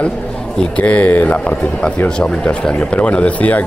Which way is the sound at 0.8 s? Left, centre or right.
Left.